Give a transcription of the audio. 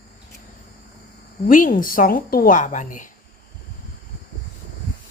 วิ่งสองตัวบาดนี้